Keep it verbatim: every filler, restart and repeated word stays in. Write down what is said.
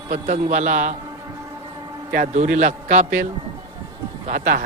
पतंगवाला त्या दोरीला कापेल. आता.